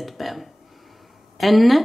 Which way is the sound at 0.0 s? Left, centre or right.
Centre.